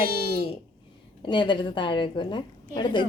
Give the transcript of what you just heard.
കഞ്ഞി. ഇനി അതെടുത്ത് താഴെ വെക്കും. അടുത്ത്.